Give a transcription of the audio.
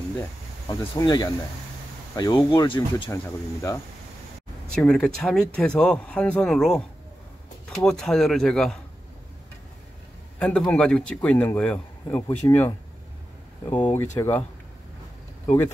아무튼 속력이 안 나요. 요걸 지금 교체하는 작업입니다. 지금 이렇게 차 밑에서 한 손으로 터보차저를 제가 핸드폰 가지고 찍고 있는 거예요. 이거 보시면 여기 제가 요게.